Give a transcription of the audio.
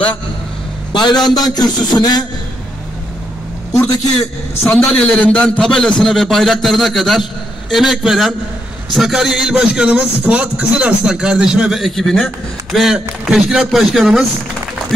Bayrağından kürsüsüne, buradaki sandalyelerinden tabelasına ve bayraklarına kadar emek veren Sakarya İl Başkanımız Fuat Kızılarslan kardeşime ve ekibine ve Teşkilat Başkanımız